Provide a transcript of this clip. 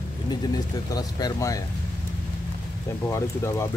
Ini jenis tetrasperma ya. Tempo hari sudah babe.